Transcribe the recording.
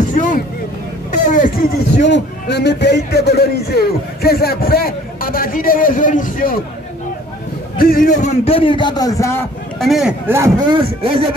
Et restitution dans mes pays colonisés. C'est ça que fait à partir des résolutions 18 novembre 2014, ça, mais la France, les